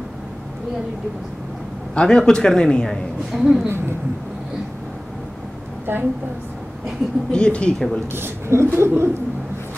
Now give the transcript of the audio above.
Reality. आप यहाँ कुछ करने नहीं आए हैं। Time pass. ये ठीक है बल्कि।